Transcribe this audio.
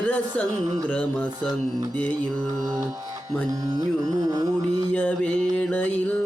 സംക്രമസന്ധ്യയിൽ മഞ്ഞുമൂടിയ വേളയിൽ.